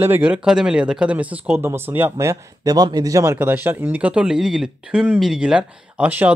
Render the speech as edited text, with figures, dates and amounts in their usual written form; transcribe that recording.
Talebe göre kademeli ya da kademesiz kodlamasını yapmaya devam edeceğim arkadaşlar. İndikatörle ilgili tüm bilgiler aşağıda.